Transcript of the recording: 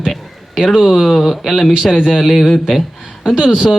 ಎರಡು ಎಲ್ಲ ಮಿಕ್ಸರಲ್ಲಿ ಇರುತ್ತೆ ಅಂತೂ.